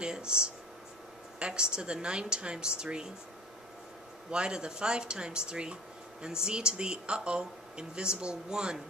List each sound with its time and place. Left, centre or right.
0.0 s speech: centre
4.3 s speech: centre